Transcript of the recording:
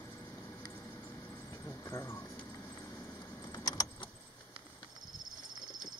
Turn the car off.